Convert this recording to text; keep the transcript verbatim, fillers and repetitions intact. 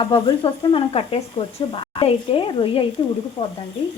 ఆ బబుల్స్ వస్తే మనం కట్టేసుకోవచ్చు. బాగా అయితే రొయ్య అయితే ఉడికిపోద్దండి.